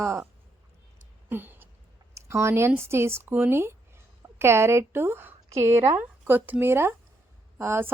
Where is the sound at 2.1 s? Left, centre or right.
Right.